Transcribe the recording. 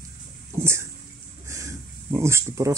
Малыш, ты пора.